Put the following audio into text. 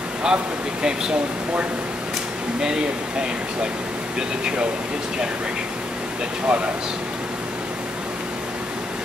Hoffman became so important to many of the painters like Villichot and his generation that taught us.